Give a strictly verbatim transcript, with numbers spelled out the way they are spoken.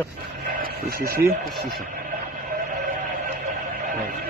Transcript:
شي شي شي الشيشة.